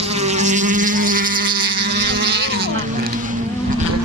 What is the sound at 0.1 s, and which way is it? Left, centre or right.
Insect, centre.